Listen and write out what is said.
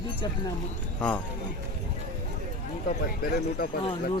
చెప్పినాము. 110 ಬೆಲೆ, 110.